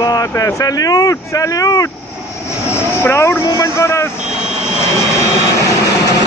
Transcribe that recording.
बात है, salute salute, proud moment for us.